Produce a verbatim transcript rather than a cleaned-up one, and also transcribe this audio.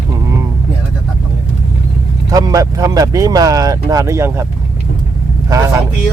อืม เนี่ยเราจะตัดตรงเนี้ย ทำแบบทำแบบนี้มานานหรือยังครับ หา สองปี.